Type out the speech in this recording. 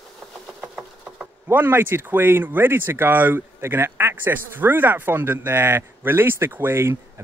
One mated queen ready to go. They're going to access through that fondant there, release the queen, and